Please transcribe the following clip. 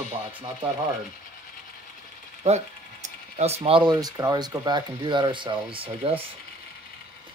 Box, not that hard. But us modelers can always go back and do that ourselves, I guess.